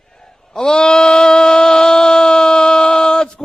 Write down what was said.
आवाज.